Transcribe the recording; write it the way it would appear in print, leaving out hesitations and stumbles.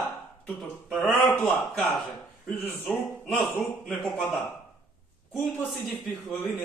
Тут тепла, каже, і зуб на зуб не попада. Кум посидів півхвилини.